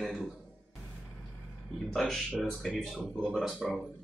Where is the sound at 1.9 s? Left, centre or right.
Centre.